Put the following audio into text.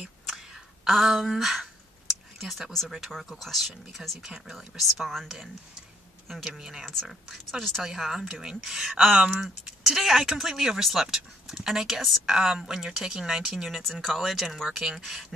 I guess that was a rhetorical question because you can't really respond and give me an answer. So I'll just tell you how I'm doing. Today I completely overslept. And I guess when you're taking 19 units in college and working